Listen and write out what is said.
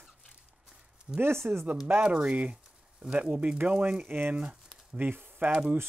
This is the battery that will be going in the Faboo